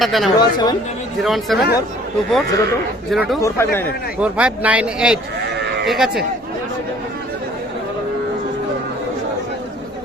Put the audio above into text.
017 017 24 02 02 4598। 4598। ঠিক আছে।